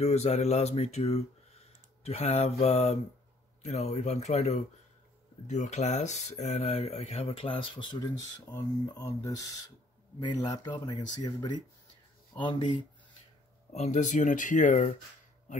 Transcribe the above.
Do is that it allows me to have, you know, if I'm trying to do a class and I have a class for students on this main laptop and I can see everybody on this unit here, I